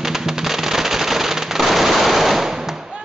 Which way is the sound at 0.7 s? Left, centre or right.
Centre.